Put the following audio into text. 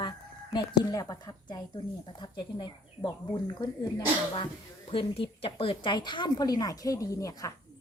แม่กินแล้วประทับใจตัวนี้ประทับใจจังไดบอกบุญคนอื่นเนี่ยค่ะว่าเพิ่นที่จะเปิดใจท่านพอลีนาเคดีเนี่ยค่ะ